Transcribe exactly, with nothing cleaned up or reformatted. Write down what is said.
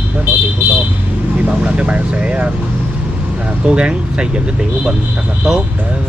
Với mỗi tiệm photo. Hy vọng là các bạn sẽ à, cố gắng xây dựng cái tiệm của mình thật là tốt để.